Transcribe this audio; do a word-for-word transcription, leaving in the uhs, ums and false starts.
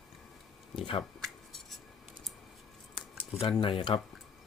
นี่ครับ ดูด้านในครับ